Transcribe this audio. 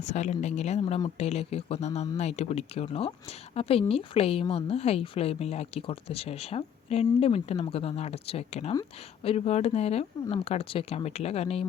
മസാല ഉണ്ടെങ്കിലേ നമ്മുടെ മുട്ടയിലേക്കൊക്കെ ഒന്ന് നന്നായിട്ട് പിടിക്കുകയുള്ളൂ. അപ്പോൾ ഇനി ഫ്ലെയിം ഒന്ന് ഹൈ ഫ്ലെയിമിലാക്കി കൊടുത്ത ശേഷം 2 മിനിറ്റ് നമുക്കിതൊന്ന് അടച്ച് വെക്കണം. ഒരുപാട് നേരം നമുക്ക് അടച്ച് വെക്കാൻ പറ്റില്ല, കാരണം ഈ